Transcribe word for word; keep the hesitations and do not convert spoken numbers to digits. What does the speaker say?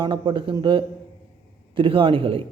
காணப்படுகின்ற திருகாணிகளை.